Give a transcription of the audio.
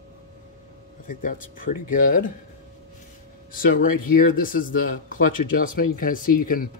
I think that's pretty good. So right here, this is the clutch adjustment. You kind of see you can